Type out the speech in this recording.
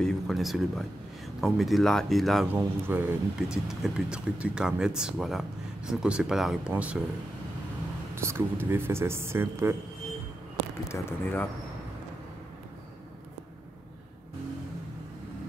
Vous connaissez le bail. Donc, vous mettez là et là, vont vous faire un petit truc à mettre. Voilà. Si vous ne connaissez pas la réponse, tout ce que vous devez faire, c'est simple. Putain, attendez là.